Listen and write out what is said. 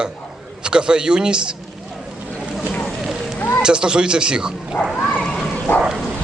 В кафе "Юність". Це стосується всіх.